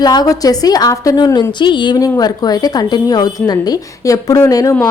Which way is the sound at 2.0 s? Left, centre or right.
Left.